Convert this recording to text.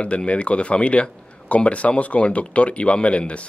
Del Médico de Familia, conversamos con el doctor Iván Meléndez.